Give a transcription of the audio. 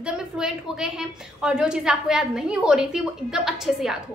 एकदम ही फ्लुएंट हो गए हैं और जो चीज़ें आपको याद नहीं हो रही थी वो एकदम अच्छे से याद हो।